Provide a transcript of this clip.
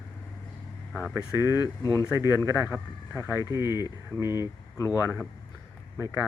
ไปซื้อมูลไส้เดือนก็ได้ครับ ถ้าใครที่มีกลัวนะครับ ไม่กล้า